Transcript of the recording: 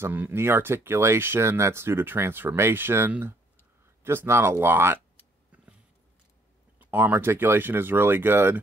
Some knee articulation, that's due to transformation. Just not a lot. Arm articulation is really good.